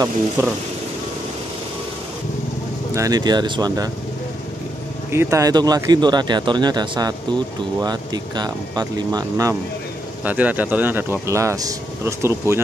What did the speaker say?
Subwoofer. Nah, ini dia Riswanda. Kita hitung lagi untuk radiatornya ada 1, 2, 3, 4, 5, 6. Berarti radiatornya ada 12. Terus turbonya